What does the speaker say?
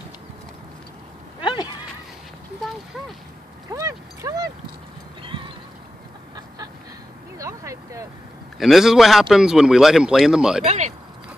Ronan, he's on crack. Come on, come on. He's all hyped up. And this is what happens when we let him play in the mud. Ronan.